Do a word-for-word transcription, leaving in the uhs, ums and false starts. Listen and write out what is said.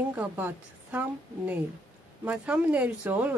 About thumbnail. My thumbnail is always.